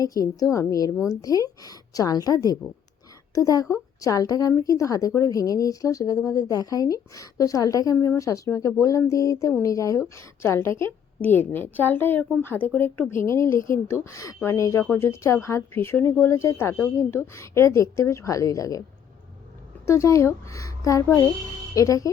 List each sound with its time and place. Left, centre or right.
0.0 s a woman's voice: left
10.2 s a woman's voice: left
11.2 s a woman's voice: left
19.8 s a woman's voice: left